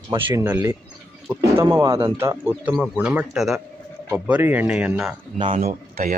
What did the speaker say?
ಮಷಿನ್ನಲ್ಲಿ ಉತ್ತಮವಾದಂಥ ಉತ್ತಮ ಗುಣಮಟ್ಟದ ಕೊಬ್ಬರಿ ಎಣ್ಣೆಯನ್ನು ನಾನು.